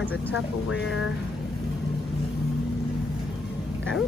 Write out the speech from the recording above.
Of Tupperware.